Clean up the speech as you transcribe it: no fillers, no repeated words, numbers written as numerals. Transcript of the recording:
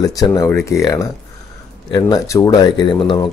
വെളിച്ചെണ്ണ ഒഴിക്കുകയാണ്. എണ്ണ ചൂടായി കഴിയുമ്പോൾ നമുക്ക്